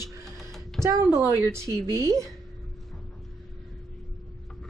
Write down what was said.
Down below your TV.